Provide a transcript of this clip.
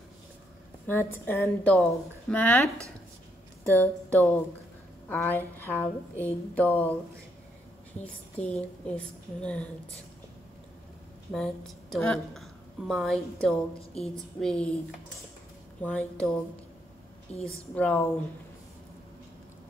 Matt and dog. Matt. The dog. I have a dog. His name is Matt. Matt dog. My dog is red. My dog is brown.